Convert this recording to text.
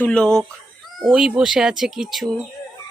লোক ওই বসে আছে কিছু।